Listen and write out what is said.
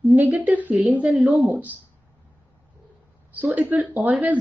negative feelings and low moods. So it will always